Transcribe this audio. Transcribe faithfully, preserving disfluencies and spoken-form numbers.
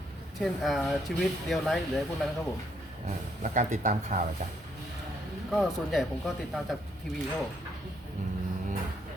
เช่นอ่าชีวิตเรียวไลฟ์หรืออะไรพวกนั้นครับผม อ่าแล้วการติดตามข่าวอะจ๊ะ ก็ส่วนใหญ่ผมก็ติดตามจากทีวีครับผม อืม